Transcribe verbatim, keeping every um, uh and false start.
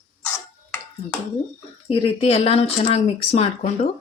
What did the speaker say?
ಈ ರೀತಿ ಎಲ್ಲನೂ ಚೆನ್ನಾಗಿ ಮಿಕ್ಸ್ ಮಾಡಿಕೊಂಡು.